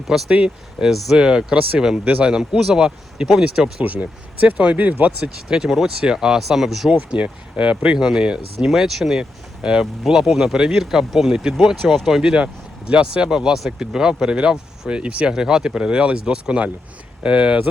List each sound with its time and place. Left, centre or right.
0.3 s speech: centre
0.9 s speech: centre
3.8 s speech: right
5.5 s speech: centre
7.1 s speech: right